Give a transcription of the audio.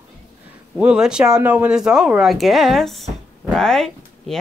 We'll let y'all know when it's over, I guess. Right?